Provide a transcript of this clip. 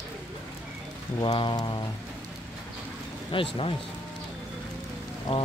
Wow. That is nice.